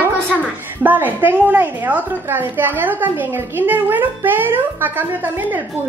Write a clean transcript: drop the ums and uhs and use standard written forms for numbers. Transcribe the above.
Una cosa más. Vale, tengo una idea, otro trade. Te añado también el Kinder Bueno, pero a cambio también del puzzle.